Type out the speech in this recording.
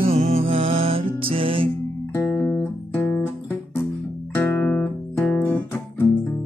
Hard to take.